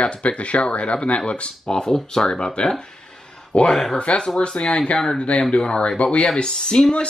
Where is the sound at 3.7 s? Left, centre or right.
Centre.